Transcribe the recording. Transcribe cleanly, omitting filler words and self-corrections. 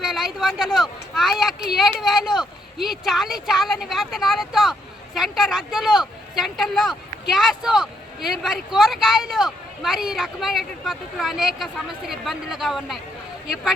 500, ఆయాకి 7,000. ఈ చాలీ చాలని వేతనాలతో సెంటర్ అద్దెలు, సెంటర్లో గ్యాసు, మరి కూరగాయలు, మరి ఈ రకమైనటువంటి పద్ధతులు అనేక సమస్యలు ఇబ్బందులుగా ఉన్నాయి.